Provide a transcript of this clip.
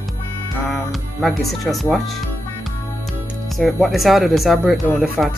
Maggi citrus wash. So what this I do is I break down the fat.